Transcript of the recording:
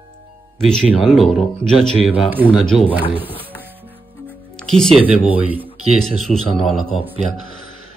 Vicino a loro giaceva una giovane. Chi siete voi? Chiese Susano alla coppia.